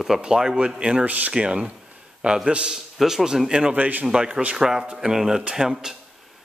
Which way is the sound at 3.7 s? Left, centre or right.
Right.